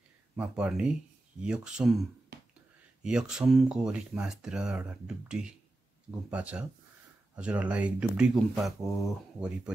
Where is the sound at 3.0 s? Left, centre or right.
Centre.